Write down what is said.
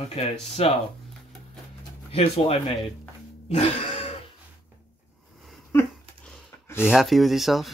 Here's what I made. Are you happy with yourself?